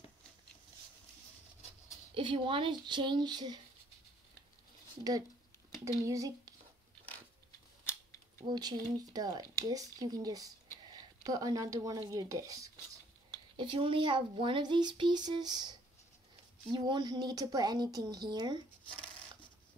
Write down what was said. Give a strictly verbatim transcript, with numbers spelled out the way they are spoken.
If you want to change the, the music will change the disc, you can just put another one of your discs. If you only have one of these pieces, you won't need to put anything here.